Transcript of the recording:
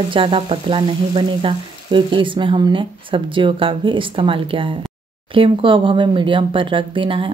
ज़्यादा पतला नहीं बनेगा क्योंकि इसमें हमने सब्जियों का भी इस्तेमाल किया है। फ्लेम को अब हमें मीडियम पर रख देना है।